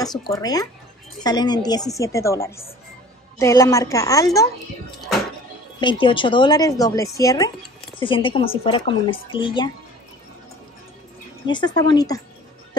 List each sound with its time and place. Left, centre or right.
0.0 s a woman's voice: centre
5.8 s a woman's voice: centre
11.4 s a woman's voice: centre